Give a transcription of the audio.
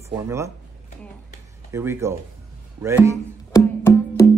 Formula. Yeah. Here we go. Ready? Right, left.